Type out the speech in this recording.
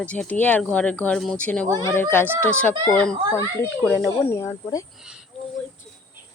ঝেঁটিয়ে আর ঘরের ঘর মুছে নেবো, ঘরের কাজটা সব কমপ্লিট করে নেবো। নেওয়ার পরে।